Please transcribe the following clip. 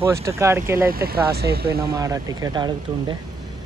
Post కార్డ్కి వెళ్ళి అయితే క్రాస్ అయిపోయినాం. ఆడ టికెట్ అడుగుతుండే.